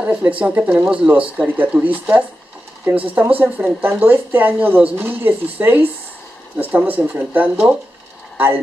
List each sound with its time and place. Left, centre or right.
0.0 s speech: right